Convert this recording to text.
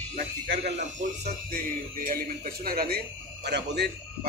Las que cargan las bolsas de alimentación a granel para poder